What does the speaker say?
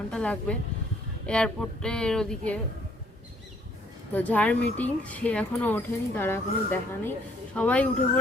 ঘন্টা লাগবে এয়ারপোর্টের ওদিকে। তো যার মিটিং সে এখনও ওঠেনি, তার এখনও দেখা নেই। সবাই উঠে।